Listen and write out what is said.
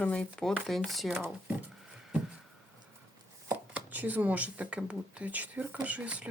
Потенціал. Чи зможе таке бути? Четвірка жезлів.